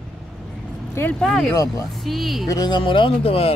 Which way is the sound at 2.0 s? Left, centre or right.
Centre.